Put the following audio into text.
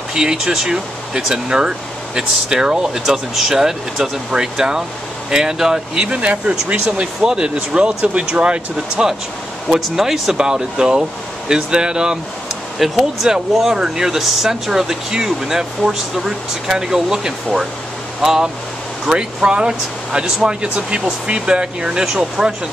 pH issue. It's inert, it's sterile, it doesn't shed, it doesn't break down, and even after it's recently flooded, it's relatively dry to the touch. What's nice about it though is that it holds that water near the center of the cube, and that forces the roots to kind of go looking for it. Great product. I just want to get some people's feedback and your initial impressions.